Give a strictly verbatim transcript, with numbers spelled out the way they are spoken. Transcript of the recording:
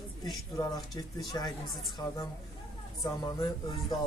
Dik duraraq getdi, şəhidimizi çıxardan zamanı özü də.